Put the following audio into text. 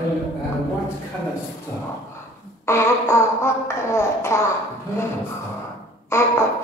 What color star? I'm a what color star? Purple star. I'm a